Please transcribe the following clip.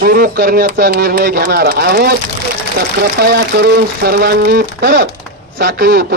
सुरू करण्याचा निर्णय घेणार आहोत. तर कृपया करून सर्वांनी परत साखळी.